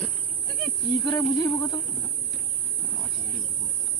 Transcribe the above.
তোকে কি করে বুঝাইবো কত?